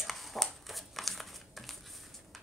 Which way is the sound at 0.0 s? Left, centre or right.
Centre.